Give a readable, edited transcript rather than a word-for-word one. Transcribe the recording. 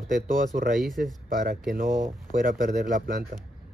Corté todas sus raíces para que no fuera a perder la planta.